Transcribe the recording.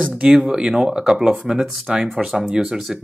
Just give, a couple of minutes time for some users. It